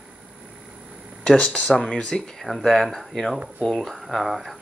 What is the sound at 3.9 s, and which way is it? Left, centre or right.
Speech, centre.